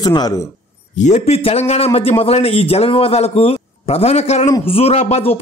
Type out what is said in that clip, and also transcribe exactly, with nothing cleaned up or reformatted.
AP Telangana మధ్య మొదలైన ఈ జల వివాదాలకు ప్రధాన కారణం హుజూరాబాద్.